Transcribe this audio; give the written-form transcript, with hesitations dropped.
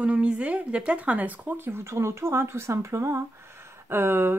Économiser, il y a peut-être un escroc qui vous tourne autour, hein, tout simplement. Hein.